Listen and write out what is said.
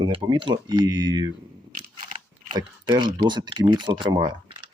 Непомітно і так теж досить таки міцно тримає.